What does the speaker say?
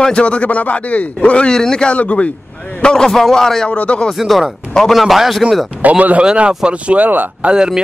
Hanjaba dadka banaanbaxa dhigayay, wuxuu yidhi ninkaas la gubay dhowr qof baan u aaraya, wudho dab qabasiin doonaa oo banaanbaxayaasha ka mid ah. Oo madaxweynaha Venezuela, adeer.